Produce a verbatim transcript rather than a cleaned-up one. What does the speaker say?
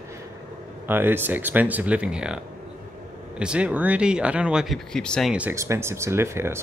Uh, it's expensive living here. Is it really? I don't know why people keep saying it's expensive to live here.